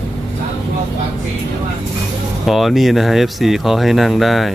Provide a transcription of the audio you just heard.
อ๋อ นี่นะฮะ FC เขาให้นั่งได้